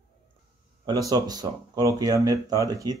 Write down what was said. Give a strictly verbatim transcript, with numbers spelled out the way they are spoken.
Olha só, pessoal, coloquei a metade aqui.